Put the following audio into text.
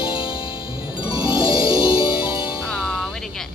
Oh, we didn't get